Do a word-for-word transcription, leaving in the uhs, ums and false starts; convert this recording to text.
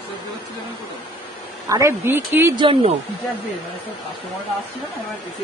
আরে বিক্রির জন্য। মানে সব কাস্টমাররা আসছিল না, এবার।